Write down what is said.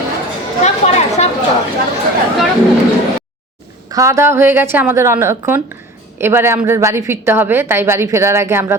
খাওয়া দাওয়া হয়ে গেছে আমাদের অনেকক্ষণ, এবারে আমাদের বাড়ি ফিরতে হবে। তাই বাড়ি ফেরার আগে আমরা